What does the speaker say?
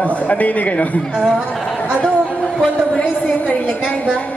ꯑꯅꯤꯅꯤ ꯀꯩꯅꯣ꯫ ꯑꯗꯣ ꯐꯣꯟ ꯇꯧꯕꯤꯔꯛꯏꯁꯦ ꯀꯔꯤ ꯂꯩꯀꯥꯏꯕ?